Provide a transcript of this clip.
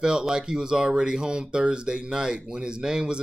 Felt like he was already home Thursday night when his name was